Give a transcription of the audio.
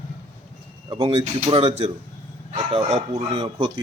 এবং এই ত্রিপুরা রাজ্যেরও একটা অপূরণীয় ক্ষতি।